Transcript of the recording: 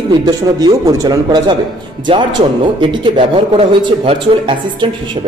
নির্দেশনা দিয়েও পরিচালনা করা যাবে, যার জন্য এটিকে ব্যবহার করা হয়েছে ভার্চুয়াল অ্যাসিস্ট্যান্ট হিসেবে।